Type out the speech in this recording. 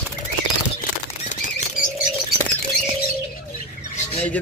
Medyo.